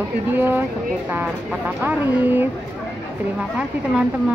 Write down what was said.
Video seputar kota Paris. Terima kasih teman-teman.